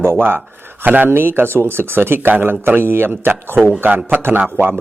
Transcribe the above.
บอกว่าขณะนี้กระทรวงศึกษาธิการกำลังเตรียมจัดโครงการพัฒนาความ